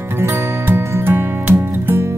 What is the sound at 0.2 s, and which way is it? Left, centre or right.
Music, right.